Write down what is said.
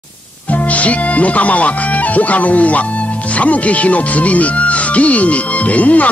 死の玉枠、他論は寒き日の釣りにスキーに勉学。